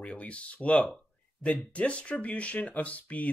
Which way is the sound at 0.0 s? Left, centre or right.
Left.